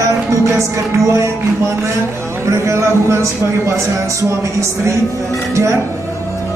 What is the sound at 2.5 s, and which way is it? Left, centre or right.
Speech, right.